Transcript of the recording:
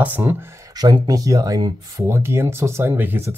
Scheint mir hier ein Vorgehen zu sein, welches jetzt